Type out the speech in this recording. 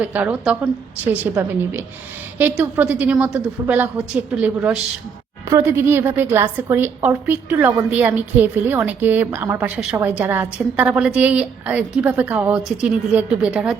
কারো, তখন সে সেভাবে নিবে। এই তো প্রতিদিনের মতো দুপুরবেলা হচ্ছে একটু লেবু রস প্রতিদিনই এভাবে গ্লাসে করে অল্প একটু লবণ দিয়ে আমি খেয়ে ফেলি। অনেকে আমার বাসার সবাই যারা আছেন তারা বলে যে এই কীভাবে খাওয়া হচ্ছে, চিনি দিলে একটু বেটার হয়।